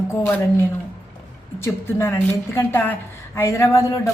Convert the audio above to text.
అనుకోవాలని నేను చెప్తున్నానండి. ఎందుకంటే హైదరాబాద్లో.